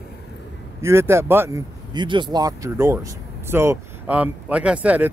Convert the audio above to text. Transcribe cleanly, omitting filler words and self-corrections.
You hit that button, you just locked your doors. So like I said,